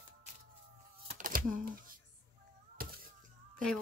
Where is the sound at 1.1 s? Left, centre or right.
Right.